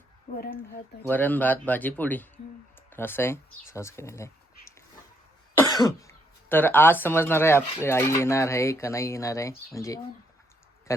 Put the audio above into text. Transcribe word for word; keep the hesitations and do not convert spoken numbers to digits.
वरण भात भाजी. वरण भात भाजी पोळी. हम्म. असं आहे, सहज केलेलं आहे. तर आज समजणार आहे आपली आई येणार आहे का नाही येणार आहे, म्हणजे. हो. का.